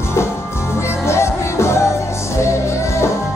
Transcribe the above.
With every word you say.